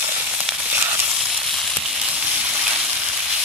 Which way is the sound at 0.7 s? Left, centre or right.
Right.